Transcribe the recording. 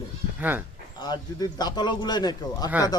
হ্যাঁ। আর যদি দাঁতালো গুলাই না কেউ, আটটা।